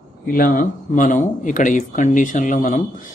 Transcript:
ఇలా మనం ఇక్కడ ఇఫ్ కండిషన్లో మనం